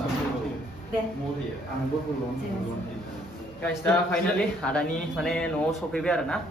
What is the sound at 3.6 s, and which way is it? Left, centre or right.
Speech, centre.